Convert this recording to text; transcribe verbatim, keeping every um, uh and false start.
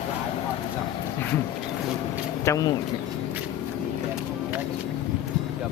จังหมู